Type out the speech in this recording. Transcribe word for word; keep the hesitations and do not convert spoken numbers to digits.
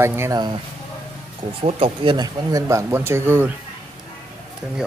Hay là cổ phốt cọc yên này vẫn nguyên bản Bontrager, thương hiệu.